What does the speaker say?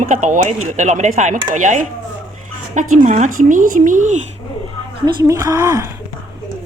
มึกกระโตยแต่เราไม่ได้ใช้มึกตัวใหญ่ น่ากินหมาคิมมี่คิมมี่ คิมมี่คิมมี่ค่ะ